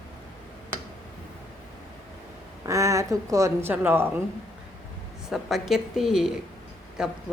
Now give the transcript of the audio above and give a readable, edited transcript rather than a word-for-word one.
มาทุกคนฉลองสปาเกตตี้กับ